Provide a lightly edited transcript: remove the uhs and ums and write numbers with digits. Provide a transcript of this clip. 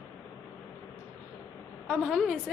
अब हम इसे